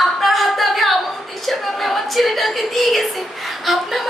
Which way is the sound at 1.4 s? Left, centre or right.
Centre.